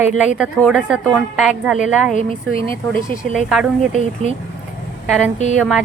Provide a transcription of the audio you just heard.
साईडला इथं थोडंसं तोंड पॅक झालेलं आहे. मी सुईने थोडीशी शिलाई काढून घेते इथली, कारण की माझ्या.